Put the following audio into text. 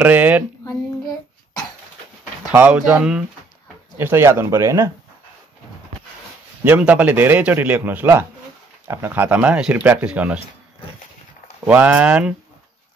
100, 1000, यस्तो याद हुनु पर्यो हैन। यो पनि तपाईले धेरैचोटि लेख्नुहोस् ल आफ्नो खातामा, यसरी प्र्याक्टिस गर्नुहोस्। 1।